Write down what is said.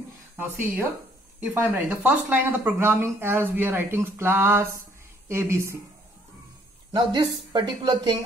Now see here, if I am writing the first line of the programming as we are writing class ABC. Now this particular thing